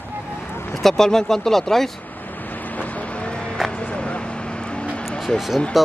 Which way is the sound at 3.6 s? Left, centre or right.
Left.